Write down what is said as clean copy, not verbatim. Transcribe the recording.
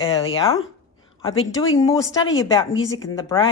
Earlier. I've been doing more study about music and the brain.